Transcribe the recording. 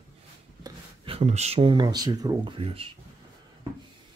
Hier gaan 'n sauna seker ook wees.